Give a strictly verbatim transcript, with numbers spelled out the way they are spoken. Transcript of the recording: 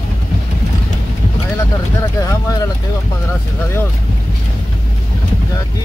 Ahí la carretera que dejamos era la que iba para Gracias a Dios. Ya aquí.